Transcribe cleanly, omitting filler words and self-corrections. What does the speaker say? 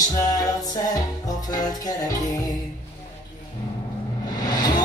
Nálad szebb a föld kerekén.